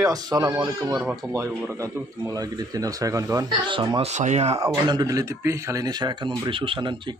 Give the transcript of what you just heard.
Assalamualaikum warahmatullahi wabarakatuh. Ketemu lagi di channel saya kawan-kawan. Bersama saya Awalan Dundeli TV. Kali ini saya akan memberi susanan.